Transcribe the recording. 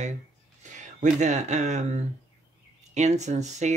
With the Insincere.